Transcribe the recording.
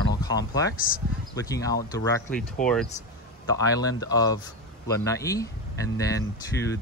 Complex, looking out directly towards the island of Lana'i and then to